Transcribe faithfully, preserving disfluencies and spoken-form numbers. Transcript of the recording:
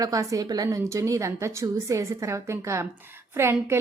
కాసేపు ఇలా నుంచుని ఇదంతా చూసేసి తర్వాత ఇంకా ఫ్రంట్కి.